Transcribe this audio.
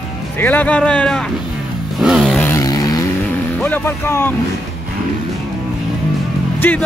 Sigue la carrera. Julio Falcón. Jeep.